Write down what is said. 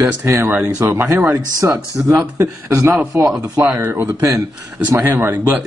Best handwriting. So my handwriting sucks. It's not a fault of the flyer or the pen. It's my handwriting. But